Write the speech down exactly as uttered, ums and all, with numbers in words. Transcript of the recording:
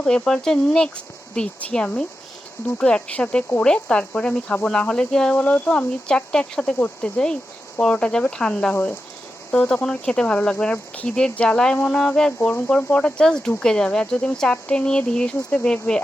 এরপর হচ্ছে নেক্সট দিচ্ছি আমি দুটো একসাথে করে তারপরে আমি খাবো। না হলে কী হয় বলো তো, আমি চারটে একসাথে করতে যাই, পরোটা যাবে ঠান্ডা হয়ে, তো তখন আর খেতে ভালো লাগবে না। আর খিদের জ্বালায় মনে হবে আর গরম গরম পরোটা জাস্ট ঢুকে যাবে। আর যদি আমি চারটে নিয়ে ধীরে সুস্থে ভেবে।